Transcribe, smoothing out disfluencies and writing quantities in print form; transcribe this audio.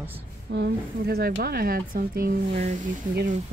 Well, because Ibotta had something where you can get them for.